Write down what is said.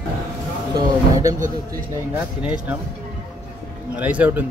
So items అయితే వచ్చేసినాయి, ఇంకా తినేసినాం. రైస్ ఒకటి ఉంది.